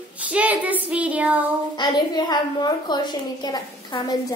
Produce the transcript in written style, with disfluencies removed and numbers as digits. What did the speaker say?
Share this video. And if you have more questions, you can comment.